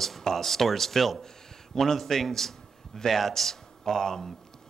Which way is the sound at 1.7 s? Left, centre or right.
Centre.